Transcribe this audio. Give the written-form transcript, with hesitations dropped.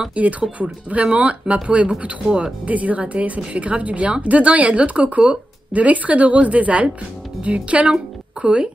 Il est trop cool. Vraiment, ma peau est beaucoup trop déshydratée, ça lui fait grave du bien. Dedans, il y a de l'eau de coco, de l'extrait de rose des Alpes, du kalanchoe.